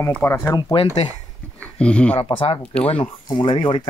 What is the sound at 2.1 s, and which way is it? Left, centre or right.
Speech, left.